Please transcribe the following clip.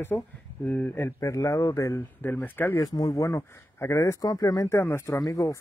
El perlado del mezcal y es muy bueno. Agradezco ampliamente a nuestro amigo.